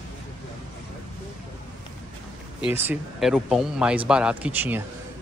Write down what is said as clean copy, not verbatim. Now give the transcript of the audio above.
Esse era o pão mais barato que tinha.